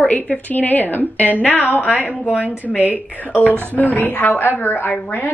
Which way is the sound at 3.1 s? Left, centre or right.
Left.